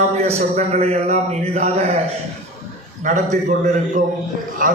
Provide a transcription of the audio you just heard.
இஸ்லாமிய சொந்தங்களை எல்லாம் இனிதாக நடத்தி கொண்டிருக்கும்.